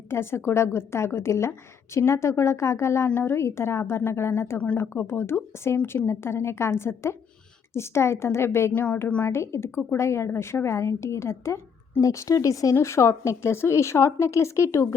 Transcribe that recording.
ವ್ಯತ್ಯಾಸ ಕೂಡ ಗೊತ್ತಾಗೋದಿಲ್ಲ. ಚಿನ್ನ ತೊಗೊಳಕ್ಕಾಗಲ್ಲ ಅನ್ನೋರು ಈ ಥರ ಆಭರಣಗಳನ್ನು ತೊಗೊಂಡು ಹಾಕೋಬೋದು. ಸೇಮ್ ಚಿನ್ನದ ಥರನೇ ಕಾಣಿಸುತ್ತೆ. ಇಷ್ಟ ಆಯ್ತಂದರೆ ಬೇಗನೆ ಆರ್ಡ್ರ್ ಮಾಡಿ. ಇದಕ್ಕೂ ಕೂಡ 2 ವರ್ಷ ವ್ಯಾರಂಟಿ ಇರುತ್ತೆ. Next design short necklace. ಈ ಶಾರ್ಟ್ ನೆಕ್ಲೆಸ್ಗೆ 2.